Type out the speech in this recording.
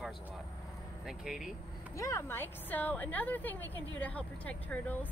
Cars a lot. Then Katie? Yeah, Mike. So another thing we can do to help protect turtles